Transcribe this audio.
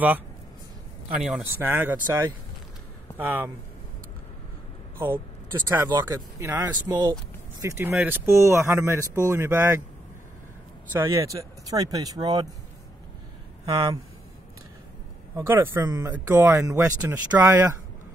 Only on a snag, I'd say. I'll just have like a, you know, a small 50-metre spool, 100-metre spool in my bag. So yeah, it's a three-piece rod. I got it from a guy in Western Australia.